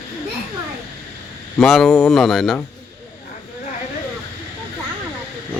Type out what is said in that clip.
মার ওনা নাই না?